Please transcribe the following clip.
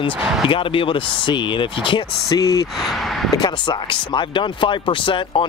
You gotta be able to see, and if you can't see, it kind of sucks. I've done 5% on